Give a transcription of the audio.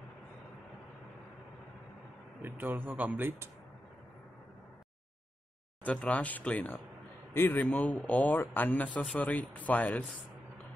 It also complete. The trash cleaner. It remove all unnecessary files.